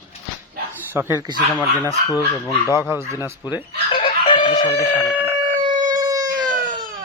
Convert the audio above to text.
শখের কৃষি খামার দিনাজপুর এবং ডগ হাউস দিনাজপুরে আপনাদের সবাইকে স্বাগত।